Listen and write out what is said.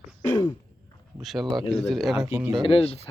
বিশাল আকৃতির অ্যানাকোন্ডা।